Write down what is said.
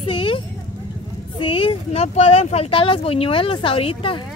Sí, sí, no pueden faltar los buñuelos ahorita.